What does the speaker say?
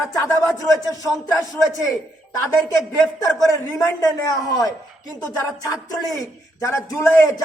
চাঁদাবাজ রয়েছে, সন্ত্রাস রয়েছে, তাদেরকে গ্রেফতার করে রিমান্ডে নেওয়া হয়। কিন্তু যারা ছাত্রলীগ, যারা জুলাইয়ে